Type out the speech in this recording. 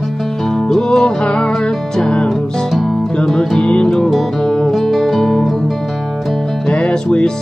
Oh, hard times come again no more. As we